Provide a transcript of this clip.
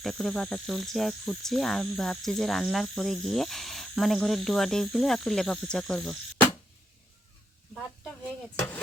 একটা করে পাতা তুলছি আর খুঁড়ছি, আর ভাবছি যে রান্নার করে গিয়ে মানে ঘরের ডোয়াডিগুলো একটু লেপা পোছা করবো। ভাতটা হয়ে গেছে।